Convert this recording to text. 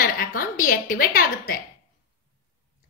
Account deactivate ಆಗುತ್ತೆ.